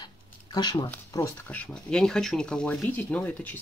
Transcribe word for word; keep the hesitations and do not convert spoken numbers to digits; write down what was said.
Кошмар, просто кошмар. Я не хочу никого обидеть, но это чисто.